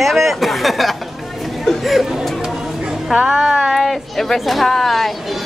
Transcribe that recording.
Damn it. Hi. Everybody say hi.